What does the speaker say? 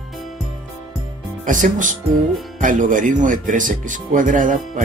Hacemos u al logaritmo de 3x cuadrada.